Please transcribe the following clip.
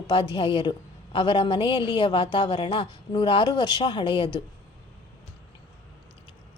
ಉಪಾಧ್ಯಾಯರು. ಅವರ ಮನೆಯಲ್ಲಿಯ ವಾತಾವರಣ ನೂರಾರು ವರ್ಷ ಹಳೆಯದು.